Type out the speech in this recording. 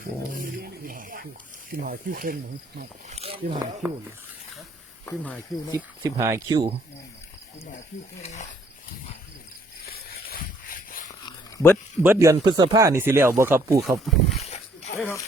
15 คิวครึ่งมั้ง 15 คิว 15 คิวเนาะ 15 คิว เบิดเดือนพฤษภานี่สิแล้วบ่ครับปู่ครับ เฮ้ยครับ